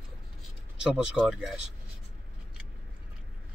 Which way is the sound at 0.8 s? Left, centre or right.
Centre.